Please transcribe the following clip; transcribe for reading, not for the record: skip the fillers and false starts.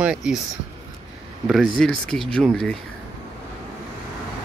Из бразильских джунглей.